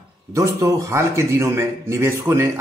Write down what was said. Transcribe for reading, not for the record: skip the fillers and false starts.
दोस्तों, हाल के दिनों में निवेशकों ने